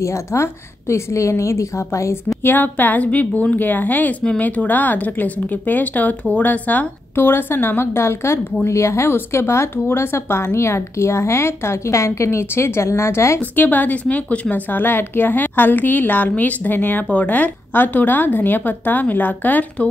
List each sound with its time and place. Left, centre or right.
0.0 s a woman's voice: left
2.4 s speech: left
7.2 s a woman's voice: left
13.4 s a woman's voice: left